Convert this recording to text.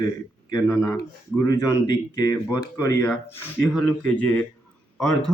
কেননা গুরুজনদিগকে বধ করিয়া ইহলোকে যে অর্ধ।